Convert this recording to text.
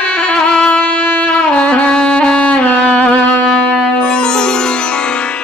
(no speech)